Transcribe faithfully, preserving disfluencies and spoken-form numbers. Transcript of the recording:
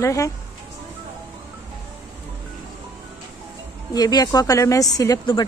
है। ये भी एक्वा कलर में सिल्क दुपट्टा।